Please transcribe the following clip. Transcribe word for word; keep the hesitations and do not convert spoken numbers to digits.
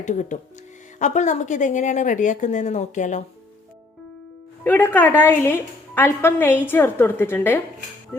കിട്ടും. അപ്പോൾ നമുക്കിതെങ്ങനെയാണ് റെഡിയാക്കുന്നതെന്ന് നോക്കിയാലോ. ഇവിടെ കടായിൽ അല്പം നെയ്യ് ചേർത്ത് കൊടുത്തിട്ടുണ്ട്.